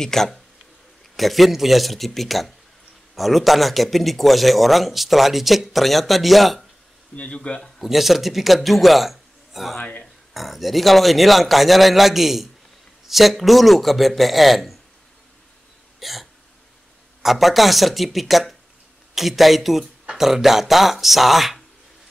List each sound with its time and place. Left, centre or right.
0.0 s speech: centre
7.2 s speech: left
7.8 s a man's voice: centre
9.8 s speech: left
10.3 s speech: centre
16.0 s hiccup: centre
17.2 s speech: centre